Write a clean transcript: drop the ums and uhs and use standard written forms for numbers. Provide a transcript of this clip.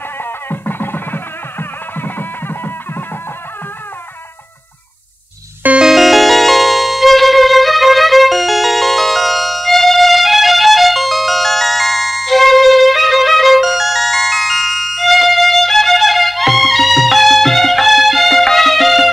(no speech)